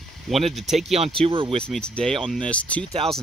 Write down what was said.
Wanted to take you on tour with me today on this 2000.